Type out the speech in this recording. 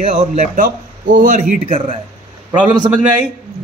और laptop over heat कर रहा है। प्रॉब्लम समझ में आई?